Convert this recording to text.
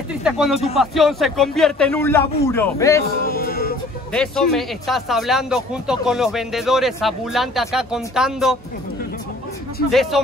Triste cuando tu pasión se convierte en un laburo. ¿Ves? De eso me estás hablando junto con los vendedores ambulantes acá contando. De eso.